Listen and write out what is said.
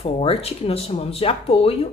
Forte, que nós chamamos de apoio,